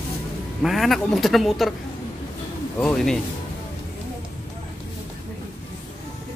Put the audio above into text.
Mana kok muter-muter? Oh, ini.